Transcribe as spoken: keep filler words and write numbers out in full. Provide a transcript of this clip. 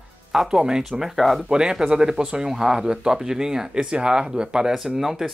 atualmente no mercado. Porém, apesar dele possuir um hardware top de linha, esse hardware parece não ter